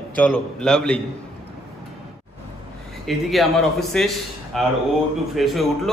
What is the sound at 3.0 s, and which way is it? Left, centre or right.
A man's voice, centre.